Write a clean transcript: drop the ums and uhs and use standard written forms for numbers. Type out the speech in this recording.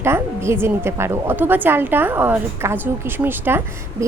ভেজে নিতে পারো, অথবা চালটা আর কাজু কিশমিশটা।